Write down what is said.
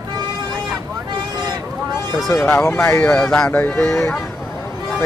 Thực sự là hôm nay ra đây cái